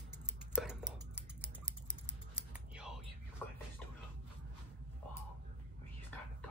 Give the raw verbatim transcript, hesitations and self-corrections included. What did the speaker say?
Cut him up. Yo, you, you cut this dude up. Um, he's kind of